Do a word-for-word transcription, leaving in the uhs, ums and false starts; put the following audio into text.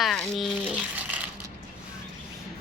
Nih.